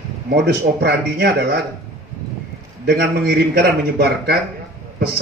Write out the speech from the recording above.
Modus operandinya adalah dengan mengirimkan dan menyebarkan pesan.